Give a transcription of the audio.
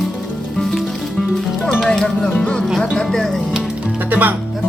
ก็ไงครับพี่น้องตัดแต่ ตัดแต่บัง ตัด